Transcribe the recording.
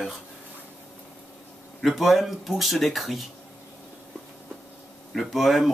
Le poème pousse des cris. Le poème.